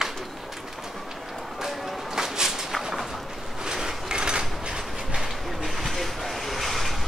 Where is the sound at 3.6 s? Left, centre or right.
Centre.